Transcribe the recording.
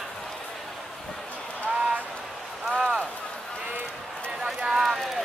3、2、1，谢谢大家。